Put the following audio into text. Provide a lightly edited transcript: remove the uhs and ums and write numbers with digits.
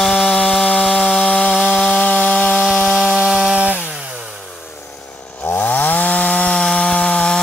(no speech)